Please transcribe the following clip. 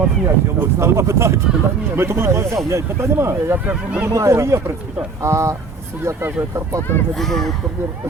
Та нема питань. Ми тому і взяв, ні, питань немає. Ні, я кажу, Воно до того немає. є, в принципі, так. А суддя каже, Карпати організовують турнір.